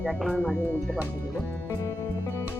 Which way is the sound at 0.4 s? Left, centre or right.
Right.